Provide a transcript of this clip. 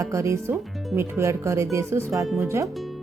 કરીશું. મીઠું એડ કરી દઈશું સ્વાદ મુજબ.